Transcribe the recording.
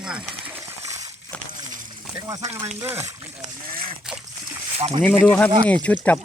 แกงมาสร้างอะไรเด้อ อันนี้มาดูครับนี่ชุดจับ